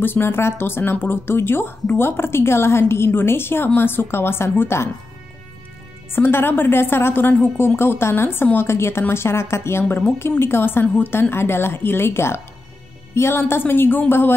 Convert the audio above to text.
1967, 2/3 lahan di Indonesia masuk kawasan hutan. Sementara berdasar aturan hukum kehutanan, semua kegiatan masyarakat yang bermukim di kawasan hutan adalah ilegal. Ia lantas menyinggung bahwa